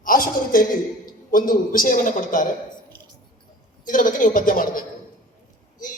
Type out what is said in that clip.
ಆಶು ಕವಿತೆಯಲ್ಲಿ ಒಂದು ವಿಷಯವನ್ನು ಕೊಡ್ತಾರೆ, ಇದರ ಬಗ್ಗೆ ನೀವು ಪದ್ಯ ಮಾಡಬೇಕು.